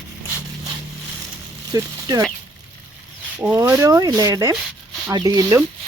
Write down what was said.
ചുറ്റും ഓരോ ഇലയുടെയും അടിയിലും.